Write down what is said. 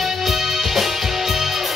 (no speech)